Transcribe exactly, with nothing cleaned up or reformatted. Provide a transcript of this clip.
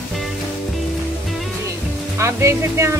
जी आप देख सकते हैं। हम।